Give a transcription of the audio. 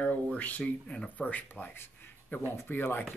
Narrower seat in the first place. It won't feel like